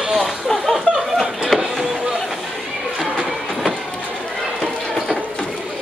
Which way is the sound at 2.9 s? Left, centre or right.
Centre.